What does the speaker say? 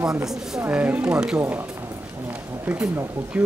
です。ここは今日はこの北京の故宮。